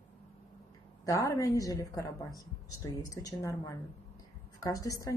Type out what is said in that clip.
Да, армяне жили в Карабахе, что есть очень нормально. В каждой стране.